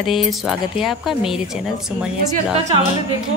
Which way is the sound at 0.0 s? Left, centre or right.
Centre.